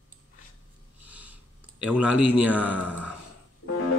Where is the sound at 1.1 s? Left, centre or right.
Centre.